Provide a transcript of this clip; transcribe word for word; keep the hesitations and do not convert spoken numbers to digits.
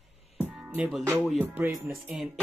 Never lower your braveness and.